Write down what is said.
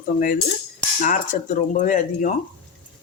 இது நார்ச்சத்து ரொம்பவே அதிகம்.